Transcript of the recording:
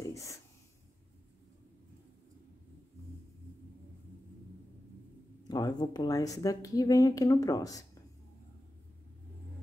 Ó, eu vou pular esse daqui e venho aqui no próximo.